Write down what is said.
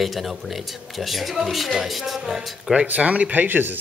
And open 8, just initialized that. Great. So how many pages is